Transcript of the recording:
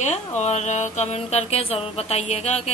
और कमेंट करके ज़रूर बताइएगा कि।